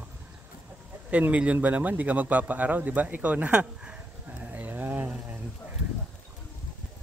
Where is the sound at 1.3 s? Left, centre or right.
Right.